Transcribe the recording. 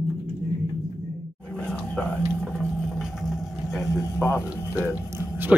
They ran outside. And his father said, This place.